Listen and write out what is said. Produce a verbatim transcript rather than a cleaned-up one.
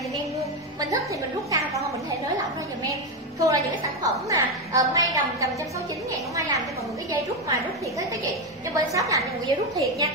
Giùm em luôn. Mình thích thì mình rút cao, còn không mình có thể nới lỏng ra giùm em. Thường là những cái sản phẩm mà uh, may đầm tầm một trăm sáu mươi chín ngàn không ai làm cho mọi người cái dây rút mà rút thiệt á các chị. Cho bên shop làm cho mọi người dây rút thiệt nha.